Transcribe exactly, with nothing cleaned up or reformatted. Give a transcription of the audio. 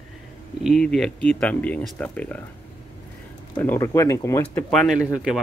Y de aquí también está pegada. Bueno, recuerden, como este panel es el que va